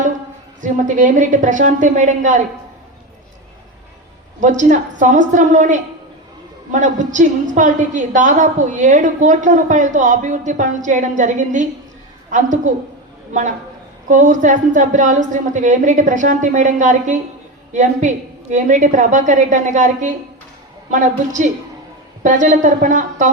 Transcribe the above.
శ్రీమతి Vemireddy Prashanti madam గారి వచ్చిన సంవత్సరంలోనే మన బుచ్చి మున్సిపాలిటీకి దాదాపు 7 కోట్ల రూపాయలతో అభివృద్ధి పనులు చేయడం జరిగింది. అందుకు మన కోవూరు శాసనసభ్యురాలు శ్రీమతి వేమిరెడ్డి ప్రశాంతి మేడం గారికి, ఎంపీ వేమిరెడ్డి ప్రభాకర్ రెడ్డి అన్న గారికి మన బుచ్చి ప్రజల తరపున.